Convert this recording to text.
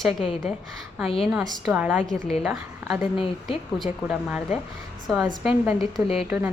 ಇದೆ, ಏನೂ ಅಷ್ಟು ಹಾಳಾಗಿರಲಿಲ್ಲ. ಅದನ್ನೇ ಇಟ್ಟು ಪೂಜೆ ಕೂಡ ಮಾಡಿದೆ. ಸೊ ಹಸ್ಬೆಂಡ್ ಬಂದಿತ್ತು ಲೇಟು.